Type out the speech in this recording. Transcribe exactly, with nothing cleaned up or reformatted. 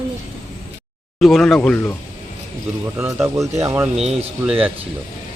দুর্ঘটনা ঘটলো? দুর্ঘটনাটা বলতে আমার মেয়ে স্কুলে যাচ্ছিল।